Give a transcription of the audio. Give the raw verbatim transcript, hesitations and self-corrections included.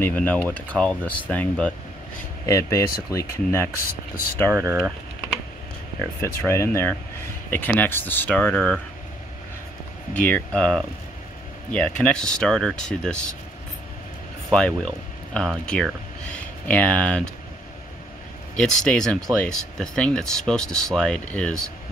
Even know what to call this thing, but it basically connects the starter. There, it fits right in there. It connects the starter gear, uh, yeah, it connects the starter to this flywheel uh, gear, and it stays in place. The thing that's supposed to slide is